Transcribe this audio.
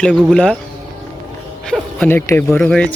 লেবুগুলা অনেকটাই বড় হয়েছে।